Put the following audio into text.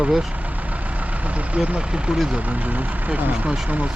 Wiesz? No to jednak kukurydza będzie, wiesz? Jak już nasiona.